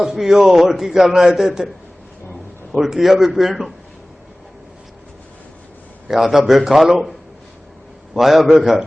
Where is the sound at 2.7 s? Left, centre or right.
Centre.